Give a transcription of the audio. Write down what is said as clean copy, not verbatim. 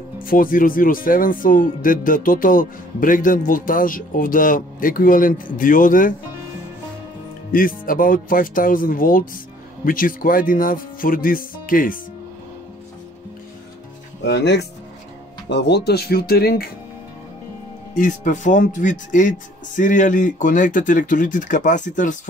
4007, so that the total breakdown voltage of the equivalent diode is about 5000 volts, which is quite enough for this case. Next, voltage filtering is performed with 8 serially connected electrolytic capacitors.